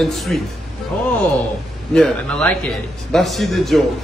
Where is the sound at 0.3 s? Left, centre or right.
Centre.